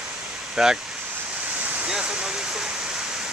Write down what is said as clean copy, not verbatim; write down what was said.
Tak. Gdzie są nowice?